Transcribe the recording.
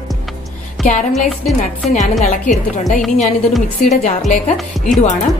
Caramelised nuts ഞാനൊന്ന് ഇളക്കി എടുത്തിട്ടുണ്ട്. ഇനി ഞാനിതൊരു മിക്സിയുടെ ജാറിലേക്ക് ഇടുവാണ്.